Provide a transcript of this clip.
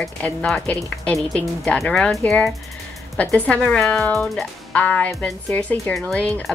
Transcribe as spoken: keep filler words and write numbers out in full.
And not getting anything done around here. But this time around, I've been seriously journaling.